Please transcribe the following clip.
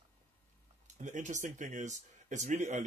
And the interesting thing is, it's really early.